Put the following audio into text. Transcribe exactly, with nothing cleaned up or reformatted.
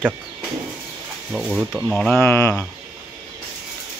Chắc lộ lúc tụi nó là.